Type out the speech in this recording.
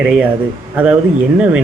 கிடையாது. அதாவது என்ன.